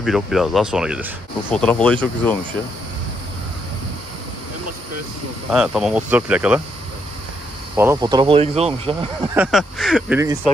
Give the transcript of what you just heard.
Vlog biraz daha sonra gelir. Bu fotoğraf olayı çok güzel olmuş ya. En basit kredisiz olsa. Ha tamam, 34 plakalı. Valla fotoğraf olayı güzel olmuş ya. Benim Instagram.